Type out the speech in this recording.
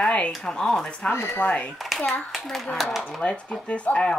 Hey, come on. It's time to play. Yeah, my All right, let's get this out.